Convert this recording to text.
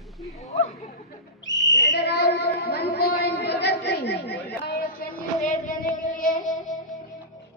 Raider out, 1 point Bhagat Singh. Sanjay raid देने के लिए।